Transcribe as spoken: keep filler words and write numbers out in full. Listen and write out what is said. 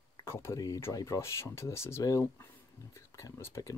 Coppery dry brush onto this as well. If the camera's picking